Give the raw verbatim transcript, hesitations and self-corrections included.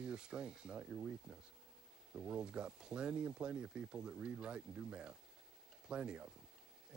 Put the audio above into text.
Your strengths, not your weakness. The world's got plenty and plenty of people that read, write, and do math. Plenty of them.